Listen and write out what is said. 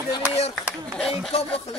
De weer eenkoppig.